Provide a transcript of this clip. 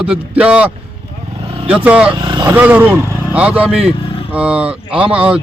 त्या याचा धागा धरून आज आम्ही आम.